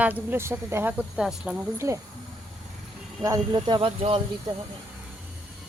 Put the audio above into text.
গাছগুলোর সাথে দেখা করতে আসলাম, বুঝলে? গাছগুলোতে আবার জল দিতে হবে।